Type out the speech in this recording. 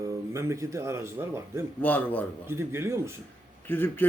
Memlekette araziler var değil mi? Var. Gidip geliyor musun? Gidip.